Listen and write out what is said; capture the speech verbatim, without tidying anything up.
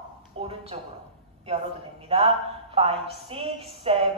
오른쪽으로 열어도 됩니다. 오, 육, 칠.